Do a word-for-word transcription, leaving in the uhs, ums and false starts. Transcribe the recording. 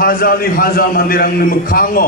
Hajalni hajal manderangni mikkango.